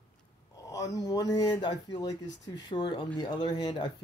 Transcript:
On one hand, I feel like it's too short. On the other hand, I feel